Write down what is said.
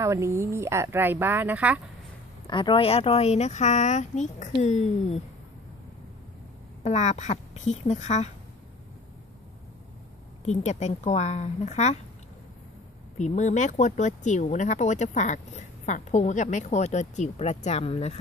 วันนี้มีอะไรบ้างนะคะ อร่อยอร่อยนะคะ นี่คือ ปลาผัดพริกนะคะ กินกับแตงกวานะคะ ฝีมือแม่ครัวตัวจิ๋วนะคะเพราะว่าจะฝากพุงไว้กับแม่ครัวตัวจิ๋วประจำนะคะ